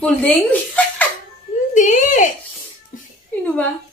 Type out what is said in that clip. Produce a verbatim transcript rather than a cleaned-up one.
Pulding? Hindi. Sino ba?